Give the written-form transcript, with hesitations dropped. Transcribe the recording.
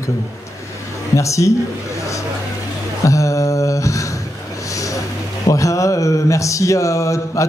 Merci. Voilà, merci à